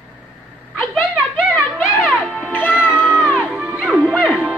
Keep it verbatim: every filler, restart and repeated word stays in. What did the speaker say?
I did it, I did it, I did it! Yay! You win!